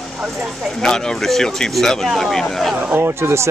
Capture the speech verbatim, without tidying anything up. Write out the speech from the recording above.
Not over to SEAL Team seven. I mean, uh, Or to the.